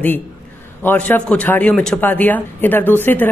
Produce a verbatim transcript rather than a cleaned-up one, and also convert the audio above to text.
दी और शव को झाड़ियों में छुपा दिया। इधर दूसरी तरफ।